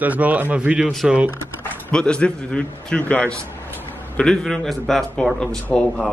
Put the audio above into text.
As well in my video, so, but it's definitely true, guys. The living room is the best part of this whole house.